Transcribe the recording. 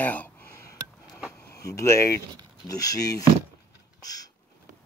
Now, the blade, the sheath.